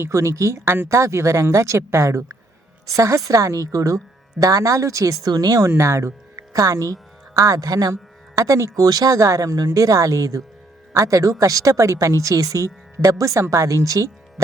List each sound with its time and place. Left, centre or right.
0.0 s speech: right
0.6 s speech: right
0.9 s a woman's voice: right
5.2 s speech: right
5.7 s speech: right
6.3 s a woman's voice: right